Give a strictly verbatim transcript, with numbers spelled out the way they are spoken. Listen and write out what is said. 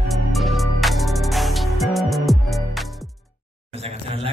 Esa canción es la